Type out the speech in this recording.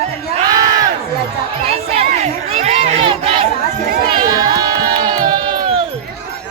กันเยอะ เสียจากป๋าแสน เสีย